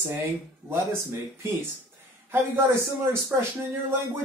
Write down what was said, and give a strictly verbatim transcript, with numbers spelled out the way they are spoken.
Saying, let us make peace. Have you got a similar expression in your language?